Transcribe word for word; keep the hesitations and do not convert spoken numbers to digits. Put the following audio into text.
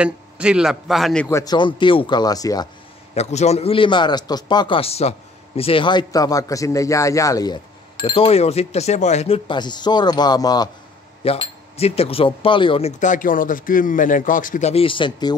Sillä vähän niin kuin, että se on tiukalla siellä. Ja kun se on ylimääräistä tuossa pakassa, niin se ei haittaa, vaikka sinne jää jäljet. Ja toi on sitten se vaihe, että nyt pääsis sorvaamaan. Ja sitten kun se on paljon, niin kuin tääkin on kymmenen kaksikymmentäviisi senttiä.